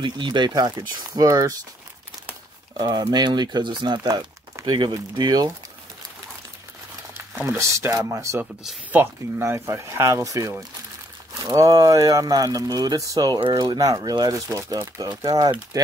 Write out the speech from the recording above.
The eBay package first, mainly because it's not that big of a deal. I'm gonna stab myself with this fucking knife. I have a feeling. Oh, yeah, I'm not in the mood. It's so early. Not really. I just woke up, though. God damn.